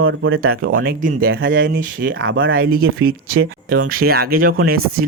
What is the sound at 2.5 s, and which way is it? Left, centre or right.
Speech, right.